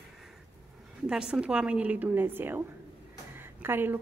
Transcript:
Dar sunt oamenii lui Dumnezeu care